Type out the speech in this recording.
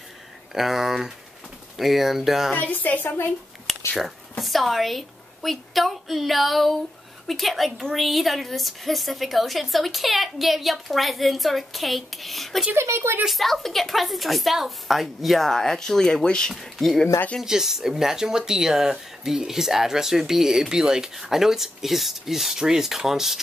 Can I just say something? Sure. Sorry. We don't know. We can't, like, breathe under the Pacific Ocean, so we can't give you presents or a cake. But you can make one yourself and get presents yourself. Yeah, actually, I wish... Imagine what his address would be. It'd be like, I know it's his street is Const.